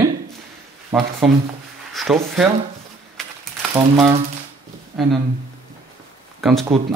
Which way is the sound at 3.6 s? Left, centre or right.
Centre.